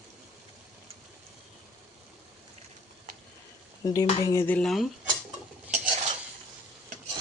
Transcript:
ডিম ভেঙে দিলাম।